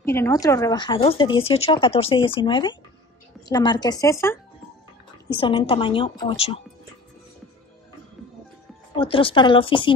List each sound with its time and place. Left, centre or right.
0.0 s speech: centre
8.9 s speech: centre